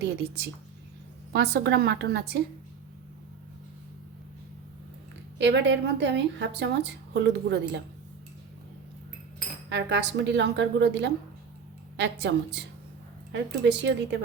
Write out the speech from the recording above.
দিয়ে দিচ্ছি। 500 গ্রাম মাটন আছে। এবার এর মধ্যে আমি হাফ চামচ হলুদ গুঁড়ো দিলাম, আর কাশ্মীরি লঙ্কার গুঁড়ো দিলাম 1 চামচ, আর একটু বেশিও দিতে পারি।